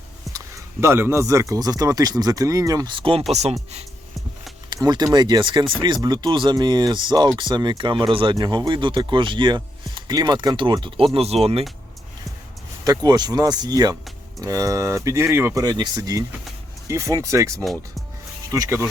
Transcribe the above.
Далі в нас дзеркало з автоматичним затемнінням, з компасом. Мультимедіа з hands-free, з блютузами, з ауксами, камера заднього виду також є. Клімат-контроль тут однозонний. Також в нас є підігріви передніх сидінь і функція X-Mode. Штучка дуже.